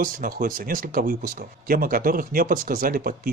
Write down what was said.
Находится несколько выпусков, темы которых мне подсказали подписчики.